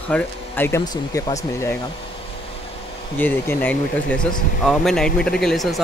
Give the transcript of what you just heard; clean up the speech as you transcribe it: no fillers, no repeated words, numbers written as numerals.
हर items उनके पास मिल जाएगा। ये देखिए 9 मीटर लेसेस। मैं 9 मीटर के लेसेस।